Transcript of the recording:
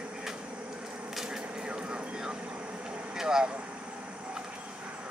Io vado.